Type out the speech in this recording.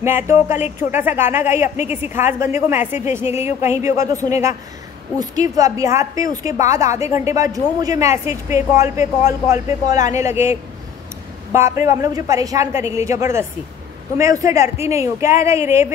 मैं तो कल एक छोटा सा गाना गाई अपने किसी खास बंदे को मैसेज भेजने के लिए, कि वो कहीं भी होगा तो सुनेगा। उसकी बिहाफ पे उसके बाद आधे घंटे बाद जो मुझे मैसेज पे कॉल पे कॉल, कॉल पे कॉल आने लगे, बाप रे बाप, मतलब मुझे परेशान करने के लिए ज़बरदस्ती। तो मैं उससे डरती नहीं हूँ। क्या है ना, ये रेप।